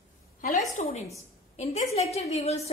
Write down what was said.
Hello students, in this lecture we will